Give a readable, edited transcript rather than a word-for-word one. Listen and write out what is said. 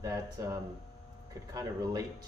that could kind of relate.